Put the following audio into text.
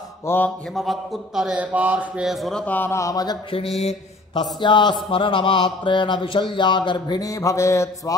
ॐ हिमवत् उत्तरे पार्श्वे सुरता नाम यक्षिणी तस्या स्मरणमात्रेण विशल्या गर्भिणी भवेत्।